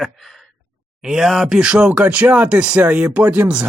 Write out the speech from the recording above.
Я пішов качатися і потім.